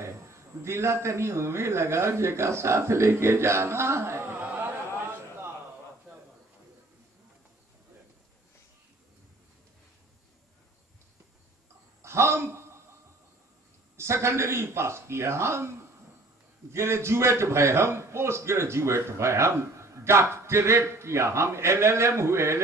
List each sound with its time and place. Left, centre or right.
0.0 s a man's voice: right
12.0 s a sound: right
13.9 s a man's voice: right
16.7 s a man's voice: right